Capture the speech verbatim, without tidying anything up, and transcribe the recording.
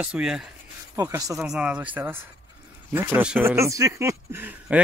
Interesuje. Pokaż, co tam znalazłeś teraz. No proszę bardzo.